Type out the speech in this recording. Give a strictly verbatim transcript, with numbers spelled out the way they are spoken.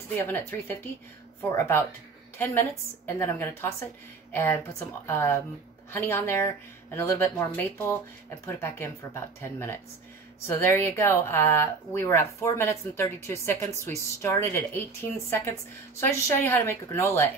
To the oven at three fifty for about ten minutes, and then I'm gonna toss it and put some um, honey on there and a little bit more maple and put it back in for about ten minutes. So there you go. Uh, we were at four minutes and thirty-two seconds. We started at eighteen seconds. So I just showed you how to make a granola.